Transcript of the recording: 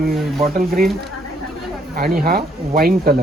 Bottle green आणि हा wine colour.